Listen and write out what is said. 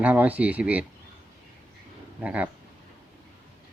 2541 นะครับ